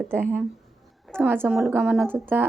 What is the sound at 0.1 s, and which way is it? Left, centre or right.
A child's voice, centre.